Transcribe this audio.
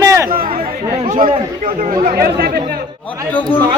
হট্টগোল।